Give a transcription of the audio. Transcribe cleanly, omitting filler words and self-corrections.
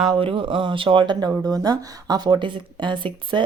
ആ ഒരു ഷോൾഡറിന്റെ അവിടെ നിന്ന് ആ 46.